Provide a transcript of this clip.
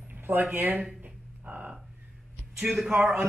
Plug in to the car.